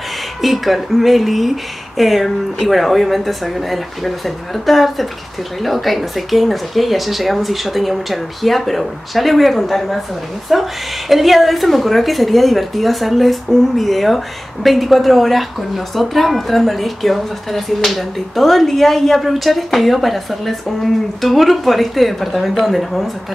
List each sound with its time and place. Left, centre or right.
0.4 s a woman's voice: centre